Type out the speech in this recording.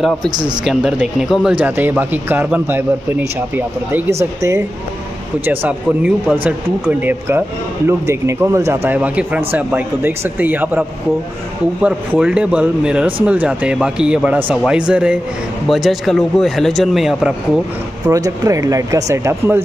Graphics इसके अंदर देखने को मिल जाते हैं। बाकी carbon fibre finish आप यहाँ पर देख ही सकते हैं। कुछ ऐसा आपको न्यू पल्सर 220F का लुक देखने को मिल जाता है। बाकी फ्रंट से आप बाइक को देख सकते हैं, यहाँ पर आपको ऊपर फोल्डेबल मिरर्स मिल जाते हैं। बाकी ये बड़ा सा वाइजर है, बजाज का लोगो है, हेलोजन में यहाँ पर आपको प्रोजेक्टर हेडलाइट का सेटअप मिल।